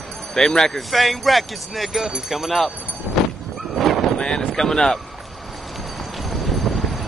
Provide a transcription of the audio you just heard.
Fame Records. Fame Records, nigga. He's coming up. Oh, man, it's coming up.